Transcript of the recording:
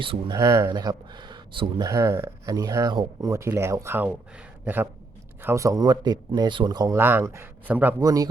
05 นะครับ 05 อันนี้ 56 งวดที่แล้วเข้านะครับ เข้า 2 งวดติดในส่วนของล่างสำหรับงวดนี้